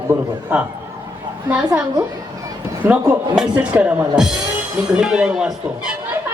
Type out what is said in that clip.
बरोबर. हा. नाव सांगू? नको, मेसेज करा मला, मी घरी गेल्यावर वाचतो.